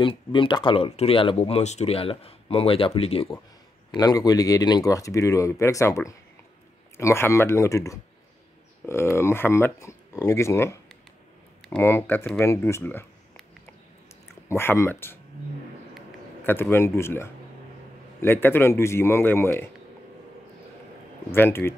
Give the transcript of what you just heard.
Bi mu taqalool tur yàlla boobu mooy si tur yàlla moom ngay jàpp liggéey ko. Nan nga koy liggéey dinañ ko wax ci biir vidéo bi. Par exemple Muhammad la nga tudd, Muhammad ñu gis ne moom 92 la. Muhammad 92 la. Léegi 92 yi moom ngay moyee 28.